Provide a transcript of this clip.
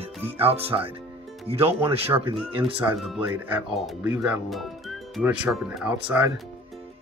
The outside. You don't want to sharpen the inside of the blade at all. Leave that alone. You want to sharpen the outside.